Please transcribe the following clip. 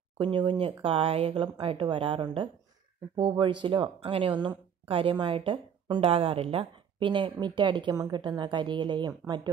കുഞ്ഞു കുഞ്ഞു കായകളും ആയിട്ട് വരാറുണ്ട്. പൂ പൊഴിച്ചിലോ അങ്ങനെയൊന്നും കാര്യമായിട്ട് ഉണ്ടാകാറില്ല. പിന്നെ മിറ്റമടിക്കുമ്പം കിട്ടുന്ന കരിയിലയും മറ്റും.